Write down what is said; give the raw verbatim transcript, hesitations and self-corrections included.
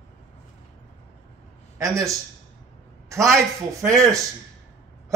And this prideful Pharisee,